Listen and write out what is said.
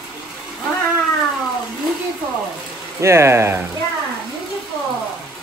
Wow, beautiful. Yeah. Yeah, beautiful.